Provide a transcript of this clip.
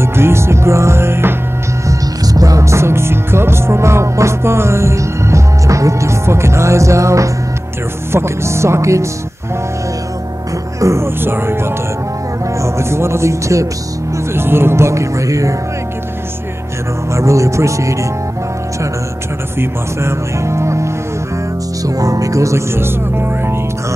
The grease and grime. I sprout suction cups from out my spine. Then rip their fucking eyes out, their fucking sockets. Sorry about that. If you want to leave tips, there's a little bucket right here, and I really appreciate it. I'm trying to feed my family. So it goes like this.